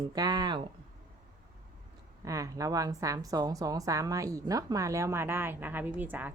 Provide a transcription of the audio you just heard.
9ระวัง 3 2 2 3 มาอีกเนาะมาแล้วมาได้นะคะพี่ๆจ๋า